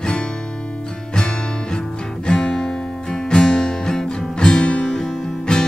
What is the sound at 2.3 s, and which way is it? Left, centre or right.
Music, centre.